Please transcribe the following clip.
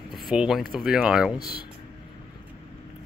The full length of the aisles.